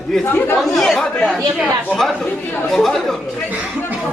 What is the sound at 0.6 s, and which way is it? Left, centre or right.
A man's voice, centre.